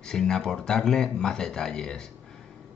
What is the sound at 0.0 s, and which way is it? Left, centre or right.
A man's voice, centre.